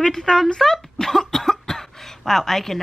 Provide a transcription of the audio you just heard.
Give it a thumbs up. Wow, I can.